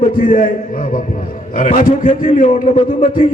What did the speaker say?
બચી જાય. વાહ બાપુ. અરે. પાછું ખેંચી લ્યો એટલે બધું બચી.